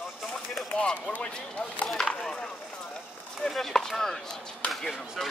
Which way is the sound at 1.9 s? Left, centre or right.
Centre.